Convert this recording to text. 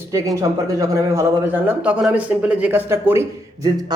staking সম্পর্কে যখন আমি ভালোভাবে জানলাম, তখন আমি সিম্পলি যে কাজটা করি যে